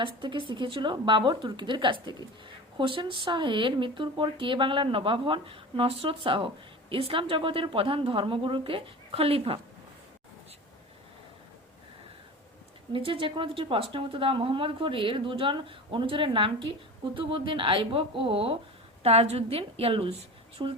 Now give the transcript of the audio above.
কাছ থেকে শিখেছিল? বাবর তুর্কিদের কাছ থেকে। হোসেন শাহের মৃত্যুর পর কে বাংলার নবাব হন? নসরত শাহ। ইসলাম জগতের প্রধান ধর্মগুরুকে? খলিফা। নিচে যে কোনো দুটি প্রশ্নের উত্তর দাও। মোহাম্মদ ঘুরির দুজন অনুচরের নাম কি? কুতুবউদ্দিন আইবক ও তাজউদ্দিন ইয়ালুজ।